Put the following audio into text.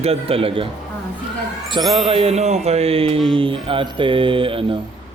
God talaga. Ah, si God. Tsaka kay ano, kay ate, ano,